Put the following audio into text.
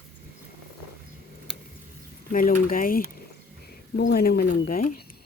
Malunggay. Bunga ng malunggay.